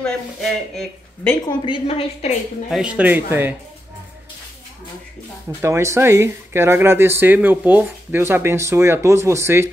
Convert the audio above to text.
É bem comprido, mas é estreito, né? É estreito, é. Então é isso aí. Quero agradecer, meu povo. Deus abençoe a todos vocês.